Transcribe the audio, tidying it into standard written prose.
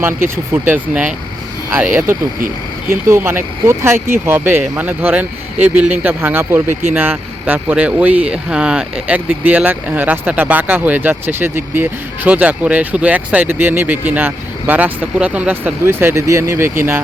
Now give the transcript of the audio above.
কিছু ফুটেজ নেয়, আর এতটুকুই। কিন্তু মানে কোথায় কি হবে, মানে ধরেন এই বিল্ডিংটা ভাঙা পড়বে কি না, তারপরে ওই একদিক দিয়ে রাস্তাটা বাঁকা হয়ে যাচ্ছে, সেদিক দিয়ে সোজা করে শুধু এক সাইডে দিয়ে নিবে কিনা, বা রাস্তা পুরাতন রাস্তার দুই সাইডে দিয়ে নিবে কিনা।